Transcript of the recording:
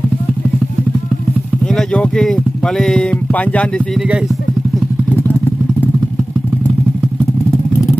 Inilah joki paling panjang di sini, guys.